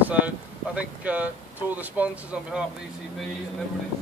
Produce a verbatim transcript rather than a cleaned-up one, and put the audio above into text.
So I think uh, to all the sponsors on behalf of the E C B and everybody.